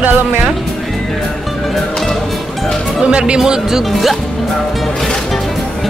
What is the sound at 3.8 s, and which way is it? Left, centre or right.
Speech, centre.